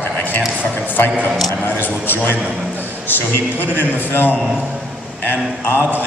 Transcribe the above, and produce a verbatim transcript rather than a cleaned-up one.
I can't fucking fight them. I might as well join them. So he put it in the film, and oddly,